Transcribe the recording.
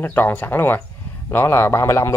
Nó tròn sẵn luôn rồi. Nó là 35 luôn.